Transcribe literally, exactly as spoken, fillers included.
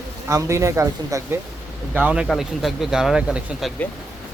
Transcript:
আমরিনের collection থাকবে, গাউনের collection থাকবে, গারারের collection থাকবে।